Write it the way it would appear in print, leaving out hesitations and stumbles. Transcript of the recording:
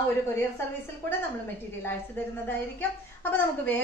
ഒരു കൊറിയർ സർവീസിൽ കൂടെ നമ്മൾ മെറ്റീരിയൽ അയച്ചു തരുന്നതായിരിക്കും. അപ്പൊ നമുക്ക് വേഗം